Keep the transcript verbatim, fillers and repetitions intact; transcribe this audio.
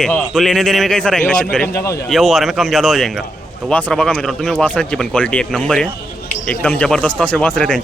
तो लेने देने में कैसा रहेगा? शेतकरी व्यवहार में कम ज्यादा हो जाएगा. व्यवहार में कम ज्यादा हो जाएगा. तो वासरा बघा मित्रांनो तुम्ही, वासराची पण क्वालिटी एक नंबर आहे. एकदम जबरदस्त असे वासरे.